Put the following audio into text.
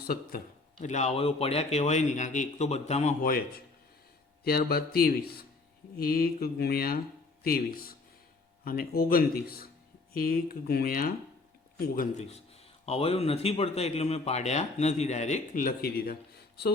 17. એટલે અવયવ પડ્યા કહેવાય નહીં, કારણ કે એક તો બધામાં હોય જ. ત્યારબાદ 23, 1 ગુણ્યા 23 અને 29, 1 ગુણ્યા 29. અવયવ નથી પડતા એટલે મેં પાડ્યા નથી, ડાયરેક્ટ લખી દીધા. સો.